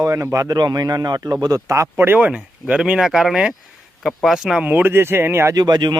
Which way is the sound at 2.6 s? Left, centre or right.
Centre.